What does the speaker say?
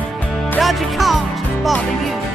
Does your conscience bother you?